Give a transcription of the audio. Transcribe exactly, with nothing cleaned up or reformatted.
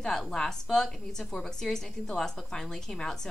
That last book, I think it's a four book series, and I think the last book finally came out, so.